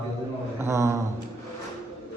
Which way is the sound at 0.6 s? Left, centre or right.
Centre.